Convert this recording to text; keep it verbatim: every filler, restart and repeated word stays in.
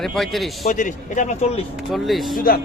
পঁয়ত্রিশ। পঁয়ত্রিশ। এটা আপনার চল্লিশ। চল্লিশ। দুধাত।